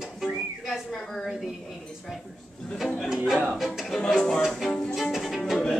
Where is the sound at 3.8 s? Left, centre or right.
Centre.